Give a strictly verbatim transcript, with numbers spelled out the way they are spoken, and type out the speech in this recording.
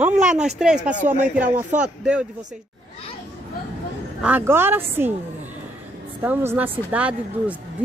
Vamos lá nós três para sua mãe tirar uma foto? Deu de vocês. Agora sim, estamos na cidade dos